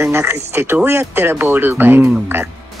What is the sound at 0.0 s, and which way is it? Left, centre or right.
Speech, right.